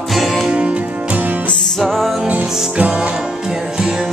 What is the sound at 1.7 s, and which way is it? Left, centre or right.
Music, centre.